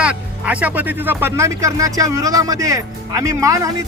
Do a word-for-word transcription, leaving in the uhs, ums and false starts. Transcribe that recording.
अशा पद्धतीचा बदनामी करण्याच्या विरोधामध्ये आम्ही मानहानी.